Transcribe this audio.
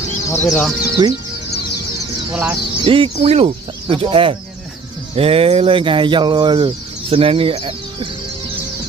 Nomor piro? Kuwi 11. Iku lho, 7 Le ngeyel lho. Seneni.